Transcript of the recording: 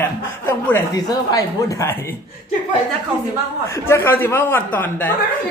นทั้งผู้ใดสิเซอร์ไพรส์ผู้ใด จะไป จะเขาสิมาหอด จะเขาสิมาหอดตอนใด